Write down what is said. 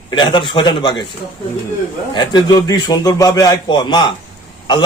এটা হাতার শয়তানে বাগাইছে। হাতে যদি সুন্দরভাবে আয় কয় মা।